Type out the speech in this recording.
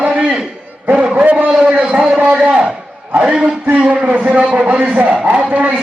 திரு கோபால் அவர்கள் சார்பாக 501 சிறப்பு பரிசு. ஆத்துணை.